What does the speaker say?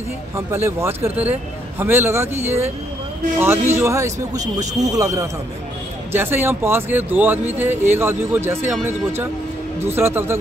हम पहले वॉच करते रहे, हमें लगा कि ये आदमी जो है इसमें कुछ मशकूक लग रहा था हमें। जैसे ही हम पास गए, दो आदमी थे, एक आदमी को जैसे ही हमने दबोचा, दूसरा तब तक।